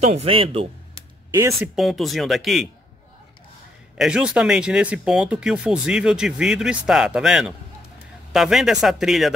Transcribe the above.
Estão vendo esse pontozinho daqui? É justamente nesse ponto que o fusível de vidro está, tá vendo? Tá vendo essa trilha?